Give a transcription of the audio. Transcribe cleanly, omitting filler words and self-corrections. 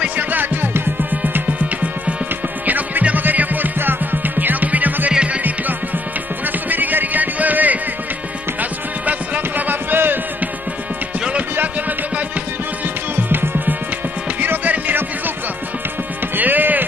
Umeshangaa tu, yanakupita magari ya posta, yanakupita magari ya Tandika. Unasubiri gari gani wewe? Nasubiri basi langu la mapenzi, jolobi yake imetoka juzi juzi tu. Hilo gari ni la kuzuka. Eh.